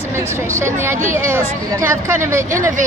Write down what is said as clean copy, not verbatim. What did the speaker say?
Administration. The idea is to have kind of an innovative